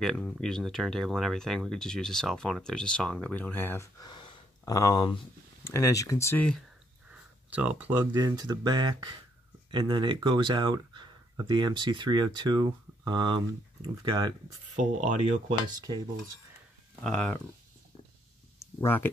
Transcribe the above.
Using the turntable and everything. We could just use a cell phone if there's a song that we don't have. And as you can see, it's all plugged into the back, and then it goes out of the MC302. We've got full AudioQuest cables, Rocket.